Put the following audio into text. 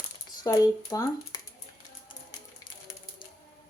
ಸ್ವಲ್ಪ.